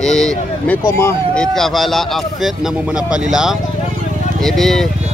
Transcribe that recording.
E men kòman e travay la ap fèt nan moman n ap pale la. Ebyen.